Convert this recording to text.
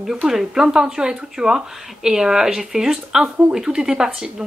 De coup j'avais plein de peintures et tout, tu vois, et j'ai fait juste un coup et tout était parti. Donc